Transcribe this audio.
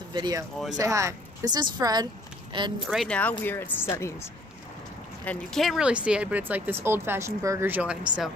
Video. Hola. Say hi. This is Fred, and right now we are at Sonny's. And you can't really see it, but it's like this old-fashioned burger joint, so.